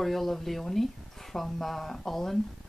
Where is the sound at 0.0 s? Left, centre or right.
Centre.